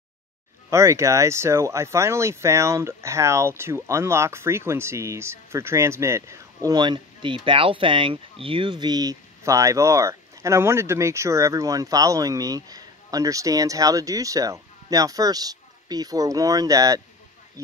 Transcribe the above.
Alright guys, so I finally found how to unlock frequencies for transmit on the Baofeng UV-5R. And I wanted to make sure everyone following me understands how to do so. Now first, be forewarned that